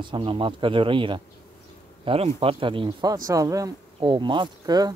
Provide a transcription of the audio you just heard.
Înseamnă matcă de roire. Iar în partea din față avem o matcă.